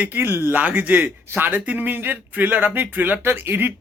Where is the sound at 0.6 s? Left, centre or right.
Right.